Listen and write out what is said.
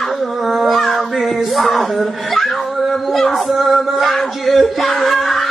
بالسحر. قال موسى ما جئتم.